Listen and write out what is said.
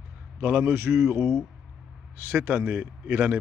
Dans la mesure où cette année et l'année